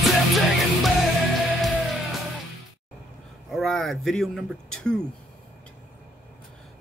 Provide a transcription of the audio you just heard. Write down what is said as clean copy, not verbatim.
Alright, video number 2.